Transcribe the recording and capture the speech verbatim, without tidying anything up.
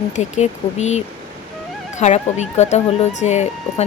থেকে খুবই খারাপ অভিজ্ঞতা হলো যে ওখান।